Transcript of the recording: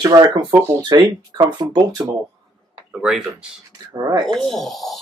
American football team come from Baltimore? The Ravens. Correct. Oh.